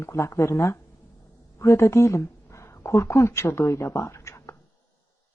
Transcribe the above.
Kulaklarına "Burada değilim" korkunç çığlığıyla bağıracak.